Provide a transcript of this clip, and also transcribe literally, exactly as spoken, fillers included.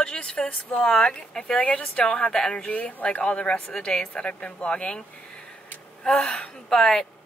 Apologies for this vlog. I feel like I just don't have the energy like all the rest of the days that I've been vlogging. Uh, but